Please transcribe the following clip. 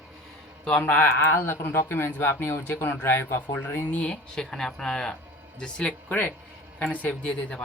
তো আমরা আলাদা কোনো ডকুমেন্টস বা আপনি যে কোনো ড্রাইভ বা ফোল্ডারে নিয়ে সেখানে আপনারা যে সিলেক্ট করে এখানে সেভ দিয়ে দিতে পারেন।